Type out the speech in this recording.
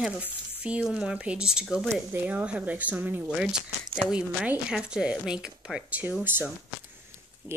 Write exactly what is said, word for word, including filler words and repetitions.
Have a few more pages to go, but they all have like so many words that we might have to make part two, so.